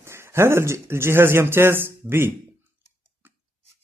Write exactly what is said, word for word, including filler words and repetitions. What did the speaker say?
هذا الجهاز يمتاز ب.